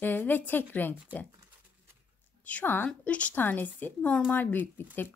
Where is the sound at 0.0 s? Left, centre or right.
Left.